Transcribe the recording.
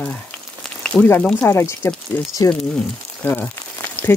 우리가 농사를 직접 지은 그